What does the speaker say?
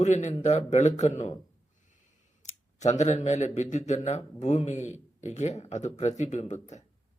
ಸೂರ್ಯನಿಂದ ಬೆಳಕನ್ನು ಚಂದ್ರನ ಮೇಲೆ ಬಿದ್ದಿದ್ದನ್ನು ಭೂಮಿಗೆ ಅದು ಪ್ರತಿಬಿಂಬುತ್ತೆ.